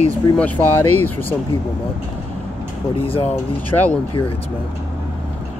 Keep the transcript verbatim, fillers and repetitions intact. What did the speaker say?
Pretty much five days for some people, man. For these uh these traveling periods, man.